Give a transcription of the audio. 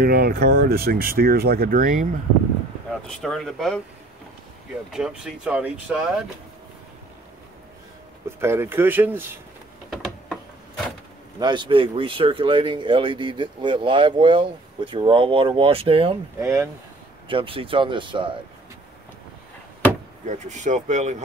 On a car, this thing steers like a dream. Now at the stern of the boat, you have jump seats on each side with padded cushions. Nice big recirculating LED lit live well with your raw water wash down, and jump seats on this side. You got your self-bailing